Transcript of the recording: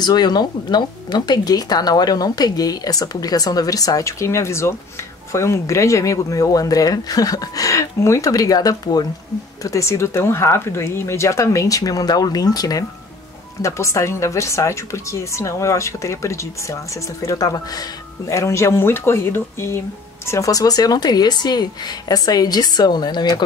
Eu não peguei, tá? Na hora eu não peguei essa publicação da Versátil. Quem me avisou foi um grande amigo meu, o André. Muito obrigada por ter sido tão rápido aí, imediatamente me mandar o link, né, da postagem da Versátil, porque senão eu acho que eu teria perdido, sei lá, sexta-feira eu tava... Era um dia muito corrido e se não fosse você eu não teria essa edição, né, na minha